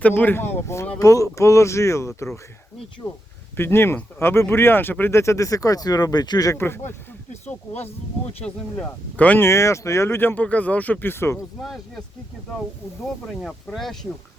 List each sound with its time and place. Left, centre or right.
0.0 s speech: left
0.9 s speech: left
3.6 s speech: left
6.6 s speech: left
8.4 s speech: centre
9.4 s speech: left
11.6 s speech: centre
13.2 s speech: centre